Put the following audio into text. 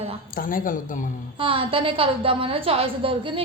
తనే కలుద్దాం మనం. తనే కలుద్దామనే చాయిస్ దొరికింది.